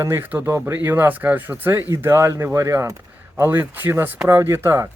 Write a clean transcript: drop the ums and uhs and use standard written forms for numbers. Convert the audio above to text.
Них то добре, і в нас кажуть, що це ідеальний варіант. Але чи насправді так?